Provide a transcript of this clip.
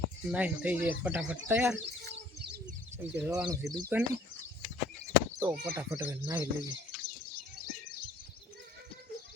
Nine થઈ જાય ફટાફટ તૈયાર, કેમ કે જવાનું છે દુકાને, તો ફટાફટ હવે નાહી લઈએ.